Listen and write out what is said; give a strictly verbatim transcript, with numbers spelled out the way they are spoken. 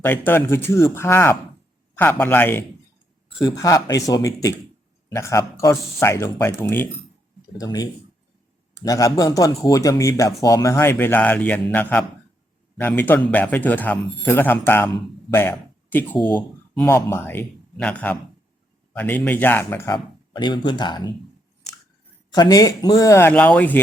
Title คือชื่อภาพภาพอะไร คือภาพ isometric นะครับ ก็ใส่ลงไปตรงนี้ ตรงนี้ นะครับ เบื้องต้นครูจะมีแบบฟอร์มมาให้เวลาเรียนนะครับ นะมีต้นแบบให้เธอทำเธอก็ทำตามแบบที่ครูมอบหมายนะครับ อันนี้ไม่ยากนะครับ อันนี้เป็นพื้นฐาน คราวนี้เมื่อเราเห็น